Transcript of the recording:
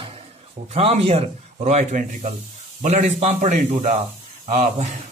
From here, right ventricle, blood is pumped into the